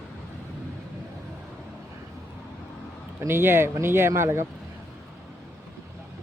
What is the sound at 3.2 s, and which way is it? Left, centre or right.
Speech, right.